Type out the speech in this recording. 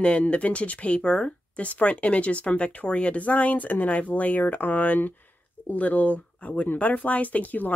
And then the vintage paper. This front image is from Vectoria Designs, and then I've layered on little wooden butterflies. Thank you,